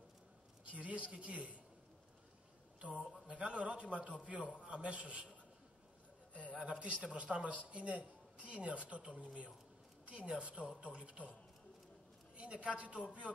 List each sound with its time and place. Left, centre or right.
0.7 s a woman's voice: right
2.8 s a woman's voice: right
6.3 s speech: left
7.0 s a man's voice: right
12.4 s a woman's voice: right